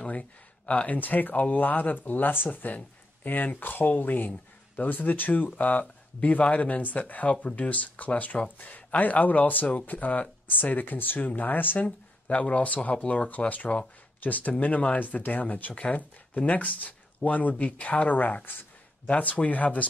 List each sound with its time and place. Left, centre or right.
0.0 s speech: left
19.0 s speech: left